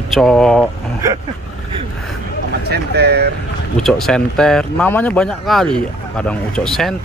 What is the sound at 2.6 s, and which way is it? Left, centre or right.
Speech, right.